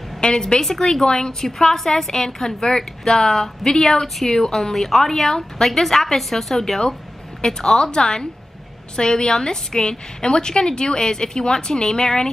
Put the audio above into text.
And it's basically going to process and convert the video to only audio. Like, this app is so, so dope. It's all done. So you'll be on this screen, and what you're gonna do is, if you want to name it or anything,